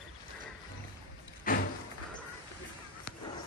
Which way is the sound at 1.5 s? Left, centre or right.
Left.